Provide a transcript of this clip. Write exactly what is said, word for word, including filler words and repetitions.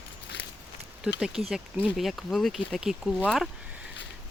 Тут такий, як, ніби як великий такий кулуар.